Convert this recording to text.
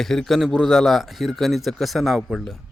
हिरकणी बुरुजाला हिरकणीचं कसं नाव पडलं?